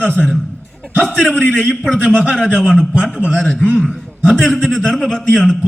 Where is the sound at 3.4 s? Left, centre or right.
Left.